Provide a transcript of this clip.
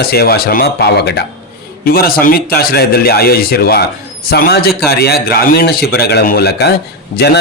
ಸೇವಾಶ್ರಮ ಪಾವಗಡ ಇವರ ಸಂಯುಕ್ತಾಶ್ರಯದಲ್ಲಿ ಆಯೋಜಿಸಿರುವ ಸಮಾಜ ಕಾರ್ಯ ಗ್ರಾಮೀಣ ಶಿಬಿರಗಳ ಮೂಲಕ ಜನ.